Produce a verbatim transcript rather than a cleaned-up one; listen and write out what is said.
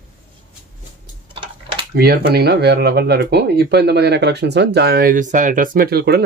Wear பண்ணிங்கன்னா வேறு லெவலில் இருக்கும். இப்போ இந்த மாதிரியான கலெக்ஷன்ஸ்லாம் இது ட்ரெஸ் மெட்டீரியல் கூட.